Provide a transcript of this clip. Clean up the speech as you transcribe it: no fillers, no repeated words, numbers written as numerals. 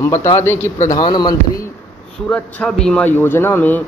हम बता दें कि प्रधानमंत्री सुरक्षा बीमा योजना में।